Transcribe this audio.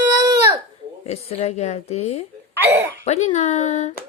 Ve sıra geldi. Balina.